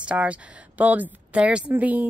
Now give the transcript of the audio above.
Stars, bulbs, there's some beans.